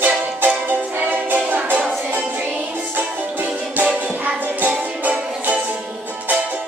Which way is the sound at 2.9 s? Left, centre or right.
Right.